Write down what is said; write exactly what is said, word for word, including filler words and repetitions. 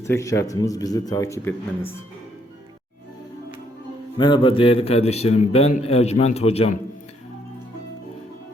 Tek şartımız bizi takip etmeniz. Merhaba değerli kardeşlerim, ben Ercüment Hocam.